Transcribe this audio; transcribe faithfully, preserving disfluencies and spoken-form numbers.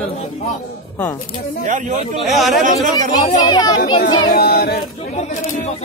हाँ यार, आ रहा है। यार।